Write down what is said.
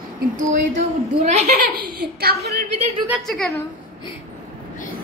কিন্তু ওই তো দৌড়ায় কাপড়ের ভিতরে ঢুকাচ্ছ কেন?